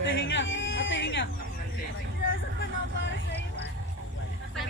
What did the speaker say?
Ate, hinga. Ate, hinga. Sasaktan ako para sa'yo.